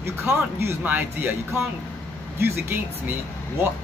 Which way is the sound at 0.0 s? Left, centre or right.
Right.